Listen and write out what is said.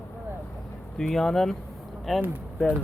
Dünyanın en